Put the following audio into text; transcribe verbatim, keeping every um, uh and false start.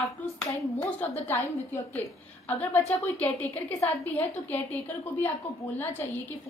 To spend most of the time with your kid. अगर बच्चा कोई केयर taker के साथ भी है तो केयर टेकर को भी आपको बोलना चाहिए कि।